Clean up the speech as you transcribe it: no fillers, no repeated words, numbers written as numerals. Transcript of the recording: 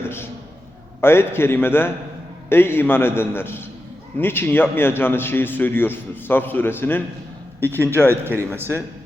Ayet-i kerimede ey iman edenler, niçin yapmayacağınız şeyi söylüyorsunuz? Saf suresinin 2. ayet-i kerimesi.